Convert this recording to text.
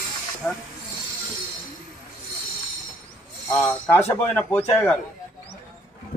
కాశబోయిన పోచయ్య గారు.